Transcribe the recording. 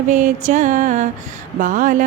ച. ബാല.